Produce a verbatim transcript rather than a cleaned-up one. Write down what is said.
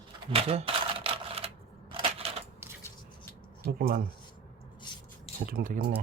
이제 여기만 해주면 되겠네.